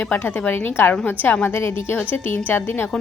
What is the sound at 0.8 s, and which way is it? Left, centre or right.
A woman's voice, left.